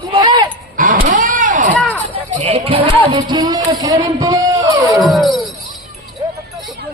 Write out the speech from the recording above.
ఆహా! కేకలు, విజిల్లు, కేరింతలు.